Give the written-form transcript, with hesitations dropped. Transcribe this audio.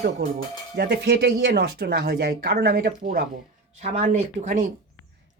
করব যাতে ফেটে গিয়ে নষ্ট না হয়ে যায়, কারণ আমি এটা পোড়াবো। সামান্য একটুখানি।